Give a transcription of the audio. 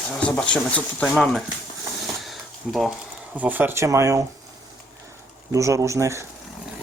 Zobaczymy, co tutaj mamy, bo w ofercie mają dużo różnych.